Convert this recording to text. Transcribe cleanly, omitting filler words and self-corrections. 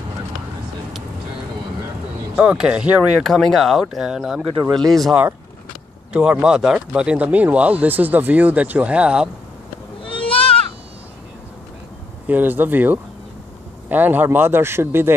Okay, here we are coming out, and I'm going to release her to her mother. But in the meanwhile, this is the view that you have. Here is the view, and her mother should be there.